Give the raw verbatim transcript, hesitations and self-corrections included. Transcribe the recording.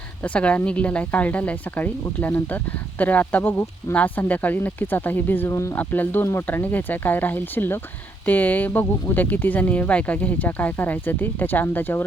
तर सगळा निघलेला आहे, काढलेला आहे सकाळी उठल्यानंतर. तर आता बघू आज संध्याकाळी नक्कीच आता हे भिजवून आपल्याला दोन मोटरांनी घ्यायचं आहे. काय राहील शिल्लक ते बघू उद्या किती जणी बायका घ्यायच्या, काय करायचं ते त्याच्या अंदाजावर.